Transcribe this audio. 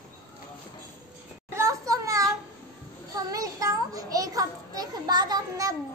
दोस्तों मैं आपको मिलता हूँ एक हफ्ते के बाद अपने।